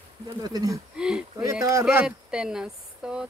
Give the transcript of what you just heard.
Ya lo tenía. Todavía te va a agarrar. Qué tenazote.